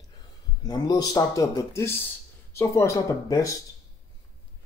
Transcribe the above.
And I'm a little stopped up, but this, so far, it's not the best.